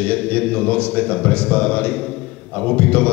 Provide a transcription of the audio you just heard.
Jednu noc sme tam prespávali a ubytovali.